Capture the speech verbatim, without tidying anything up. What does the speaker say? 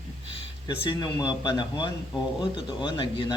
Kasi nung mga panahon, oo, totoo, nag-unite.